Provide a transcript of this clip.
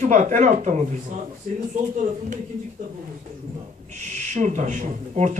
En altta mıdır bu? Senin sol tarafında ikinci kitap olması lazım. Şurada şu. Orta.